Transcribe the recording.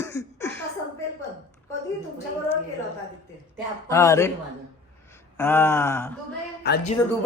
आता संपेल पण कधी तुमच्या बरोबर केला होता आदित्य. हा, अरे. हा, आजी तर.